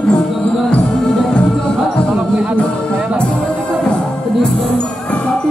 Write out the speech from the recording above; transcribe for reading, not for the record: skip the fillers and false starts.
Gabungan terdiri dari tiga batalion, yaitu Batalion Cakra terdiri dari satu.